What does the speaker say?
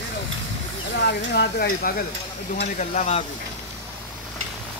अरे आग नहीं वहां तक आई पागल, धुआं निकल रहा वहां को।